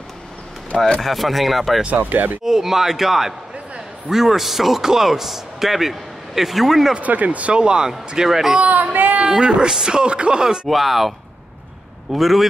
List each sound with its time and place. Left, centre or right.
1.0 s speech: centre
2.0 s speech: right
2.4 s a man's voice: centre
7.0 s speech: right
7.6 s speech: right
8.3 s a man's voice: centre
8.5 s a sound: right
9.3 s speech: centre
10.7 s speech: centre